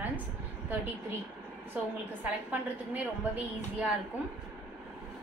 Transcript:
33. So உங்களுக்கு select பண்ணுறதுக்குமே ரொம்பவே ஈஸியாக இருக்கும்.